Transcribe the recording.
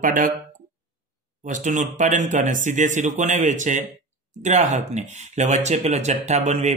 ઉત્પાદક વસ્તુનું ઉત્પાદન કરે, સીધે સીધું કોને વેચે? ગ્રાહકને. એટલે વચ્ચે પેલો જથ્થાબંધ.